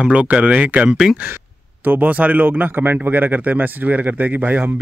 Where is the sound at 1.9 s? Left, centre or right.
Right.